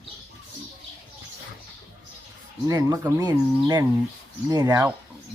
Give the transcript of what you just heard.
เน้นมันก็มีเน้นนี่แล้ว